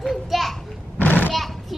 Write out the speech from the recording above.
Get.